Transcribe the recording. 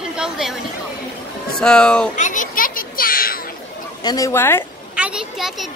Can go there anymore. So. And they shut it down. And they what? And they shut it.